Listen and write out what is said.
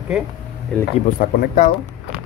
Que el equipo está conectado.